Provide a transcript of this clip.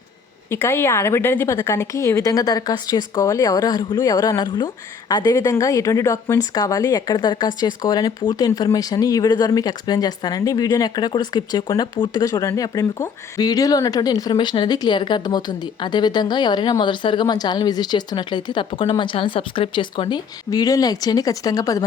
ఇక ఈ ఆడబిడ్డ నిధి పథకానికి ఏ విధంగా దరఖాస్తు చేసుకోవాలి, ఎవరు అర్హులు, ఎవరు అనర్హులు, అదేవిధంగా ఎటువంటి డాక్యుమెంట్స్ కావాలి, ఎక్కడ దరఖాస్తు చేసుకోవాలనే పూర్తి ఇన్ఫర్మేషన్ ఈ వీడియో ద్వారా మీకు ఎక్స్ప్లెయిన్ చేస్తానండి. వీడియోని ఎక్కడ కూడా స్కిప్ చేయకుండా పూర్తిగా చూడండి. అప్పుడే మీకు వీడియోలో ఉన్నటువంటి ఇన్ఫర్మేషన్ అనేది క్లియర్గా అర్థమవుతుంది. అదేవిధంగా ఎవరైనా మొదటిసారిగా మన ఛానల్ విజిట్ చేస్తున్నట్లయితే తప్పకుండా మన ఛానల్ సబ్స్క్రైబ్ చేసుకోండి. వీడియోని లైక్ చేయండి, ఖచ్చితంగా 10